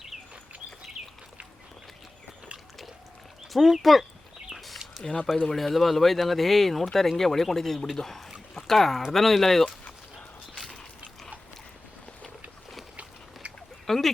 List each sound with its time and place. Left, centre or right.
1.0 s bird: centre
3.5 s speech: centre
4.5 s a sound: centre
5.5 s speech: centre
13.8 s speech: centre